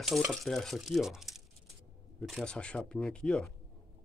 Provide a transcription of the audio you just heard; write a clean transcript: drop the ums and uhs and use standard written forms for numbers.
Essa outra peça aqui, ó. Eu tinha essa chapinha aqui, ó.